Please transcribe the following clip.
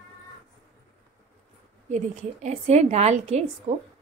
ये देखिए ऐसे डाल के इसको।